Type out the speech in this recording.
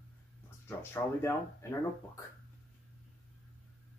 Let's draw Charlie down in our notebook.